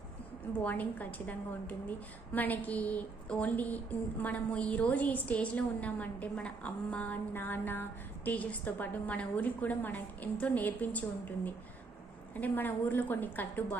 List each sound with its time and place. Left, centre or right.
0.6 s a woman's voice: left
12.4 s a woman's voice: left